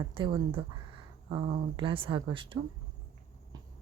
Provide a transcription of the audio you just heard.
ಮತ್ತು ಒಂದು ಗ್ಲಾಸ್ ಆಗೋಷ್ಟು.